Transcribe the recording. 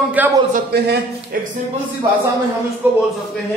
हम क्या बोल सकते हैं, एक सिंपल सी भाषा में हम इसको बोल सकते हैं।